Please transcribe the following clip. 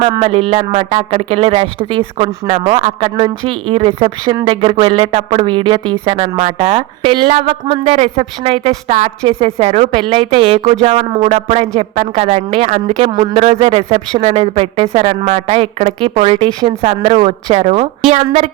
మమ్మల్ని ఇల్లు అనమాట. అక్కడికి వెళ్ళి రెస్ట్ తీసుకుంటున్నాము. అక్కడ నుంచి ఈ రిసెప్షన్ దగ్గరికి వెళ్ళేటప్పుడు వీడియో తీసాను అనమాట. పెళ్ళి అవ్వక ముందే రిసెప్షన్ అయితే స్టార్ట్ చేసేసారు. పెళ్ళి అయితే ఏకుజావని మూడప్పుడు అని చెప్పాను కదండి, అందుకే ముందు రోజే రిసెప్షన్ అనేది పెట్టేశారనమాట. ఇక్కడికి పొలిటీషియన్స్ అందరూ వచ్చారు. మీ అందరికి.